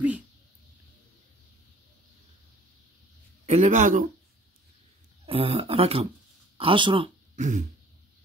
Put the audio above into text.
B. اللي بعده رقم 10.